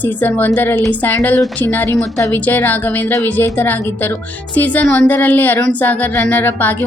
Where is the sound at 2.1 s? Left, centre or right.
Left.